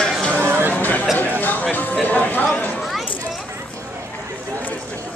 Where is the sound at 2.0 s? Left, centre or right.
Left.